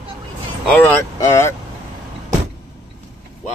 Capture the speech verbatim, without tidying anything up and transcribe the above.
All right, all right.